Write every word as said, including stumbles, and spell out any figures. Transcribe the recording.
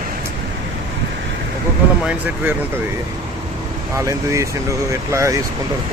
ఒక్కొక్కళ్ళ mind set వేరు ఉంటుంది. వాళ్ళు ఎంత తీసిండు, ఎట్లా తీసుకుంటారు.